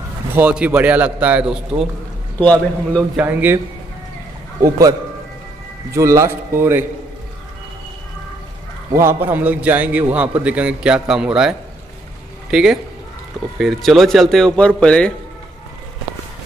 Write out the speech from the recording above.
बहुत ही बढ़िया लगता है दोस्तों। तो अभी हम लोग जाएंगे ऊपर, जो लास्ट फ्लोर है वहाँ पर हम लोग जाएंगे, वहाँ पर देखेंगे क्या काम हो रहा है, ठीक है। तो फिर चलो चलते हैं ऊपर पहले।